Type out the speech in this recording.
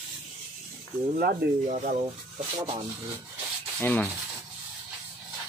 Ini ladde ya kalau pas matanre. Memang.